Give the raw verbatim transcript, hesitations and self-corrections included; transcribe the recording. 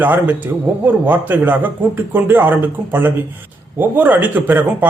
ஆரம்பித்து ஒவ்வொரு வார்த்தைகளாக கூட்டிக் கொண்டே ஆரம்பிக்கும் பல்லவி. ஒவ்வொரு அடிக்கு பிறகும்.